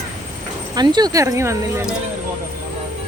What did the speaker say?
അഞ്ചുമൊക്കെ ഇറങ്ങി വന്നില്ലേ?